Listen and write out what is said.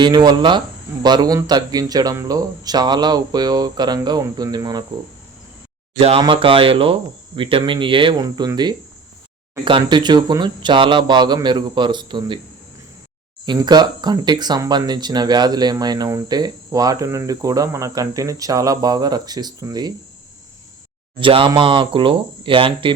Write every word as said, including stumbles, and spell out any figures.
దీనివల్ల బరువును తగ్గించడంలో చాలా ఉపయోగకరంగా ఉంటుంది మనకు. జామకాయలో విటమిన్ ఏ ఉంటుంది. కంటి చూపును చాలా బాగా మెరుగుపరుస్తుంది. ఇంకా కంటికి సంబంధించిన వ్యాధులు ఏమైనా ఉంటే వాటి నుండి కూడా మన కంటిని చాలా బాగా రక్షిస్తుంది. జామ ఆకులో యాంటీ.